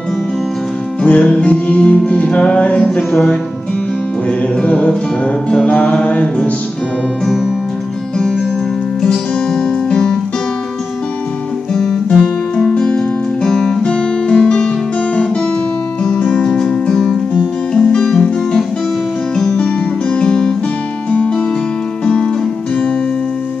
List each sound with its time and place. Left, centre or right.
1.0 s music: left
4.6 s music: centre
9.0 s guitar: centre
11.7 s guitar: centre
12.7 s music: centre
16.0 s music: centre
19.5 s music: centre